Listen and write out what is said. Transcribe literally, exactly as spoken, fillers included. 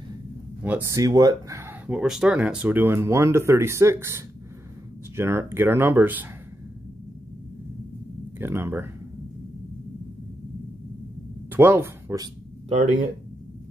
Let's see what, what we're starting at. So we're doing one to thirty-six. Let's generate, get our numbers. Get number. twelve. We're starting at